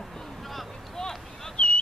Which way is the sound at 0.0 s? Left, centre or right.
Centre.